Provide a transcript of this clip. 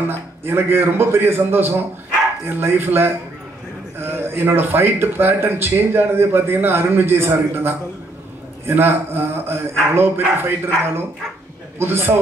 எனக்கு ரொம்ப பெரிய சந்தோஷம் என் லைஃப்பில். என்னோடய fight pattern change ஆனதே பார்த்தீங்கன்னா அருண் விஜய் சார்கிட்ட தான். ஏன்னா எவ்வளோ பெரிய ஃபைட் இருந்தாலும் புதுசாக.